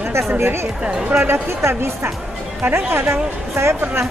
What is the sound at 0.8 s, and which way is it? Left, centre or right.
Speech, centre.